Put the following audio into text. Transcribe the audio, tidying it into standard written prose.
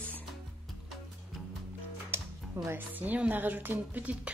Voici, on a rajouté une petite